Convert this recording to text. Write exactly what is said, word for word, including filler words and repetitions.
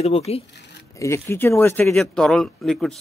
দেবো কি, এই যে কিচেন ওয়েস্ট থেকে যে তরল লিকুইড।